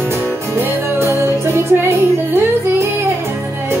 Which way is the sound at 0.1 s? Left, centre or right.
Right.